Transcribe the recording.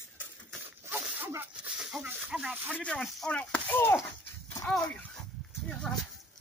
Oh, oh God, oh God, oh God, what are you doing? Oh no, oh, oh, yeah.